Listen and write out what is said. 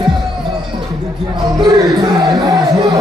3, 2, 1.